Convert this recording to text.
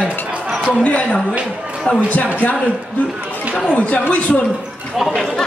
讲你爱人话，啊为请行就你，怎么会请魏顺？